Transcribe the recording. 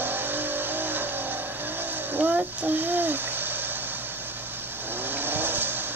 What the heck?